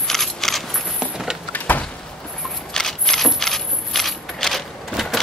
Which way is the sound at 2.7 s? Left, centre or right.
Centre.